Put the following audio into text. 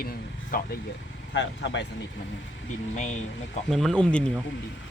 ดินเกาะได้เยอะ ถ้าใบสนิทมันดินไม่เกาะ เหมือนมันอุ้มดินอยู่เนาะ อุ้มดิน